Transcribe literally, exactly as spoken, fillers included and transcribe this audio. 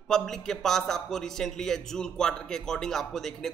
Public के पास आपको recently जून quarter के अकॉर्डिंग आपको देखने।